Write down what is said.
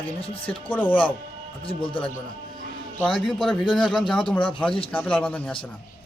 শুধু সেট করে ওড়াও, আর কিছু বলতে লাগবে না। তো অনেকদিন পরে ভিডিও নিয়ে আসলাম, জানো তোমরা ভালো জিনিস না পেলে আর বান্ধা নিয়ে আসে না।